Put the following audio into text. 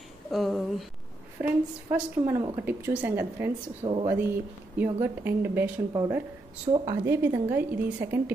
Friends, first మనం ఒక tip చూసాం కదా ఫ్రెండ్స్. సో అది yoghurt and besan powder. So అదేవిధంగా ఇది సెకండ్ టిప్.